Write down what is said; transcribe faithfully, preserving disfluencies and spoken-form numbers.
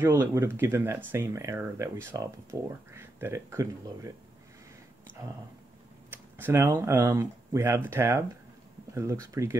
It would have given that same error that we saw before, that it couldn't load it. Uh, so now um, we have the tab. It looks pretty good.